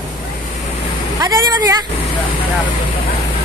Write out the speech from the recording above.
Hati-hati Mas ya.